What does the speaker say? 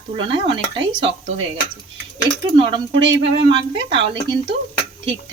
তুলনায় অনেকটাই শক্ত হয়ে গেছে। একটু নরম করে এইভাবে মাখবে, তাহলে কিন্তু ঠিক।